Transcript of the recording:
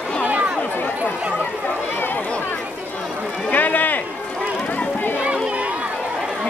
Michele!